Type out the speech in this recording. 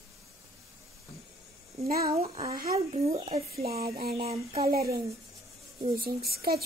Now I have drew a flag and I am coloring using sketch.